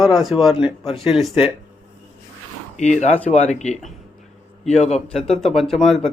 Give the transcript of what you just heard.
రాశి వారిని పరిశీలిస్తే ఈ రాశి వారికి ఈ యొక్క చతుర్థ పంచమాధిపతి.